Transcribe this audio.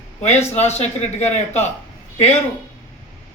YS Rajasekhara Reddy గారి యొక్క పేరు.